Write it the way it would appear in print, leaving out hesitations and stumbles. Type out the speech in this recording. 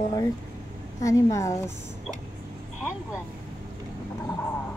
Animals. Penguin.